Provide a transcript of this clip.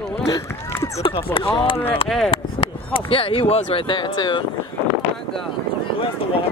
All that ass. Yeah, he was right there too. Oh my God.